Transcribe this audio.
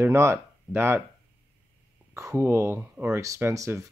They're not that cool or expensive